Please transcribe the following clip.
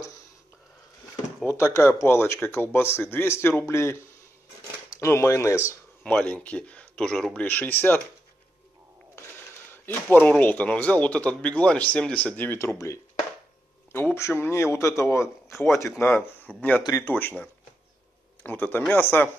Вот такая палочка колбасы 200 рублей. Ну, майонез маленький, тоже рублей 60. И пару роллтонов взял. Вот этот Big Lunch 79 рублей. В общем, мне вот этого хватит на дня 3 точно. Вот это мясо.